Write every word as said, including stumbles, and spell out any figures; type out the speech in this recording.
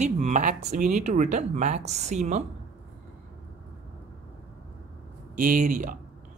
The max, we need to return maximum area.